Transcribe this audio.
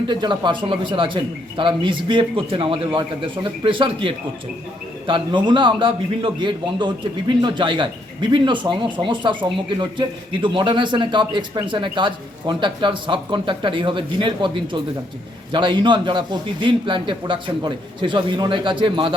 যারা personal officer আছেন, তারা মিসবিহেভ করছেন, আমাদের ওয়ার্কারদের সঙ্গে প্রেশার ক্রিয়েট করছেন। তার নমুনা আমরা বিভিন্ন গেট বন্ধ হচ্ছে, বিভিন্ন জায়গায় বিভিন্ন সমস্যার সম্মুখীন হচ্ছে। কিন্তু মডার্নাইজেশনের কাজ, এক্সপেনশনের কাজ contractor, sub contractor এইভাবে দিনের পর দিন চলতে থাকছে। যারা ইউনিয়ন, যারা প্রতিদিন প্ল্যান্টে প্রোডাকশন করে, সেসব ইউনিয়নের কাছে।